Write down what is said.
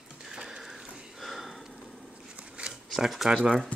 Stack of cards, Gar.